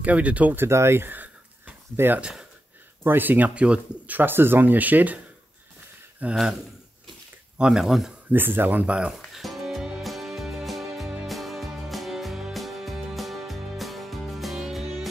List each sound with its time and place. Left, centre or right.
0.0 s speech: right
0.7 s speech: right
3.0 s speech: right
4.2 s speech: right
6.2 s speech: right
7.5 s speech: centre
7.8 s speech: centre
8.3 s speech: right
9.3 s music: centre